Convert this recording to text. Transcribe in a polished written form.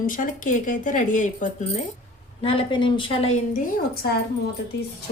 నిమిషాలకి కేక్ అయితే రెడీ అయిపోతుంది. 40 నిమిషాలు అయింది. ఒకసారి మూత తీసి.